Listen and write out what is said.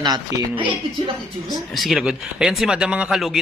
Natin. Ay, picture ako, picture. Sige, lagod. Ayan si Madam, mga kalugi.